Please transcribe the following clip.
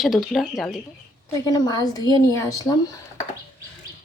দুধগুলো জাল দিব। তো এখানে মাছ ধুয়ে নিয়ে আসলাম।